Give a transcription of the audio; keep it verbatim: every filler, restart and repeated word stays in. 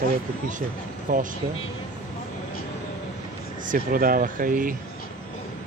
Където пише поща, се продаваха и.